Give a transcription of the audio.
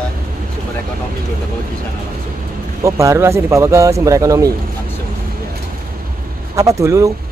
Sumber Ekonomi Gondokulo di sana langsung. Oh, baru langsung dibawa ke Sumber Ekonomi. Langsung, ya. Apa dulu?